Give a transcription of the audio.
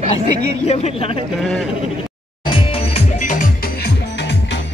ऐसे गिर गया मैं।